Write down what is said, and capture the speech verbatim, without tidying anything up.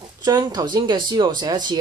將頭先嘅思路寫一次。